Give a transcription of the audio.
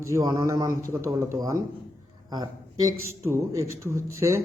জি one ওয়ানের মান হচ্ছে কত বলতো? ওয়ান। আর x two হচ্ছে।